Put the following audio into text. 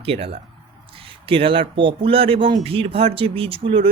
কেরালা। কেরালার পপুলার এবং ভিড়ভাড় যে বিচগুলো।